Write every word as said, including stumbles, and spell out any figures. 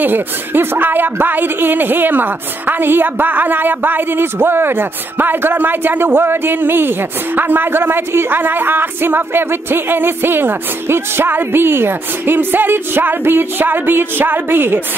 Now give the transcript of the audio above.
If I abide in him and he abide and I abide in his word, my God Almighty, and the word in me, and my God Almighty, and I ask him of everything, anything, it shall be. Him said it shall be, it shall be, it shall be.